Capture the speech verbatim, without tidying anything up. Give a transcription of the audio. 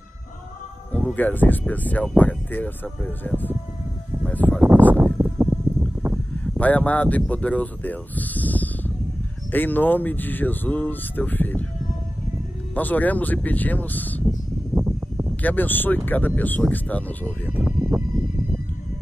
Um lugarzinho especial para ter essa presença mais forte na sua vida. Pai amado e poderoso Deus, em nome de Jesus, teu Filho, nós oramos e pedimos que abençoe cada pessoa que está nos ouvindo.